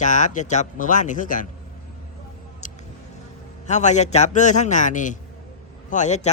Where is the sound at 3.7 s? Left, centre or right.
Left.